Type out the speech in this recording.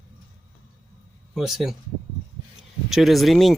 Ось він. Через ремінь.